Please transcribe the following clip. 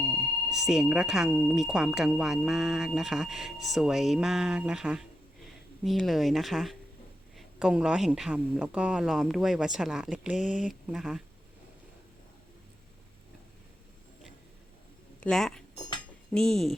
เสียงระฆังมีความกังวานมากนะคะ สวยมากนะคะ นี่เลยนะคะ กงล้อแห่งธรรม แล้วก็ล้อมด้วยวัชระเล็กๆนะคะ และ นี่